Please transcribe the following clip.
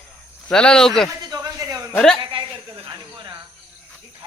चला लवकर. अरे.